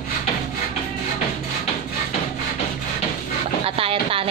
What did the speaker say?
Atayan ta.